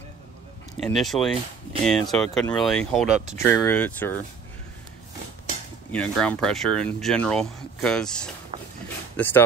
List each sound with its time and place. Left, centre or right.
0.8 s speech: centre
5.9 s speech: centre
8.8 s a sound: centre